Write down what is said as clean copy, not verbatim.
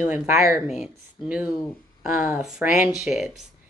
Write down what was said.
Environments, new friendships.